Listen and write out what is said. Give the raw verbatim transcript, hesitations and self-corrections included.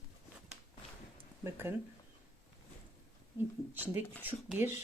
Bakın, içinde küçük bir